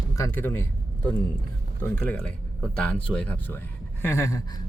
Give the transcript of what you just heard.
สำคัญคือตรงนี้ต้นเขาเรียกอะไร ต้นตาลสวยครับสวย